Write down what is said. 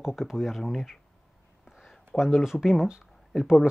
Que podía reunir. Cuando lo supimos, el pueblo.